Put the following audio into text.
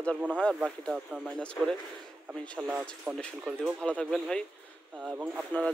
মনে হয়, আর বাকিটা আপনার মাইনাস করে আমি ইনশাল্লাহ আজকে কন্ডিশন করে দেবো। ভালো থাকবেন ভাই, এবং আপনারা।